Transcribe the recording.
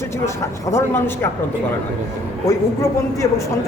ছিল সাধারণ মানুষকে আক্রান্ত করা নয়, ওই উগ্রপন্থী এবং সন্ত্রাস।